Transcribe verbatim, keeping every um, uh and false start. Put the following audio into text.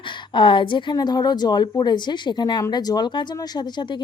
যেখানে ধরো জল পড়েছে সেখানে আমরা জল কাচানোর সাথে সাথে।